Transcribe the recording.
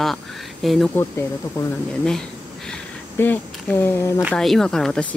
残っているところなんだよね。で、また今から私。